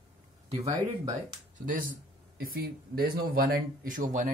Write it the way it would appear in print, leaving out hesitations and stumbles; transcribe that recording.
Divided by, so there's no one and issue of 1.